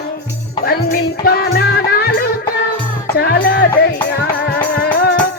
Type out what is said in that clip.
వర్ణింప నా నాలుక చాలదయ్యా.